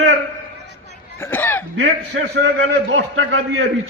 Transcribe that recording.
Net শেষ হয়ে গেলে 10 টাকা দিয়ে।